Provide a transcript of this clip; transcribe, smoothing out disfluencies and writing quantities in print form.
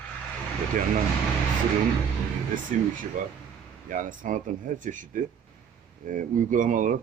Öte yandan fırın, resim işi var. Yani sanatın her çeşidi uygulama olarak.